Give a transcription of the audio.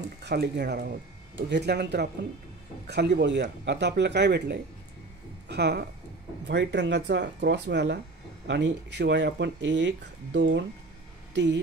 खाली घेणार आहोत. तो घेतल्यानंतर आपण खाली वळूया. आता आपल्याला काय भेटलं आहे, हा व्हाईट रंगाचा क्रॉस मिळाला आणि शिवाय आपण 1 2 3.